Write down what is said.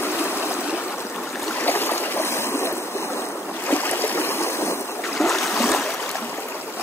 (no speech)